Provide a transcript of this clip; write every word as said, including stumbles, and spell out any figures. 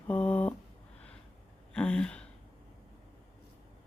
Po. Ah.